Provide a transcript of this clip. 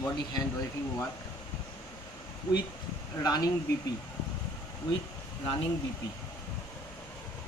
Body hand wiping work with running BP, with running BP.